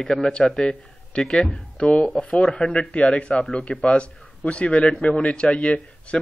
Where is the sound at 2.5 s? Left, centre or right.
Left.